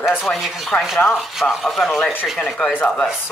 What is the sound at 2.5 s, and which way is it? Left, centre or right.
Speech, left.